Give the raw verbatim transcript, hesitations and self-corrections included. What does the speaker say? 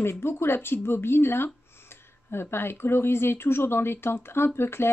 J'aimais beaucoup la petite bobine là. Euh, pareil, colorisée toujours dans des teintes un peu claires.